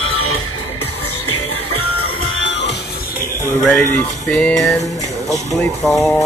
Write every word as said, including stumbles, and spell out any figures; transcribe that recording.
We're ready to spin, hopefully fall.